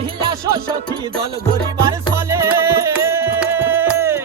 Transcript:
আসো সখী জল ভরিবার ছলে।